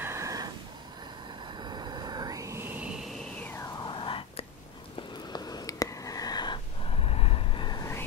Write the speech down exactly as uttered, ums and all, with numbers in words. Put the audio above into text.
Relax.